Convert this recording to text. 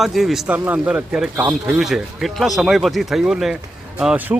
જે વિસ્તારના અંદર અત્યારે કામ થયું છે, કેટલા સમય પછી થયું ને શું?